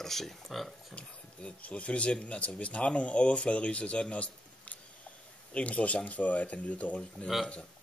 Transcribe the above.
At se. Ja, okay. Du kan selvfølgelig se den, altså hvis den har nogle overfladeriser, så er den også rimelig stor chance for, at den lyder dårligt nede. Ja. Altså.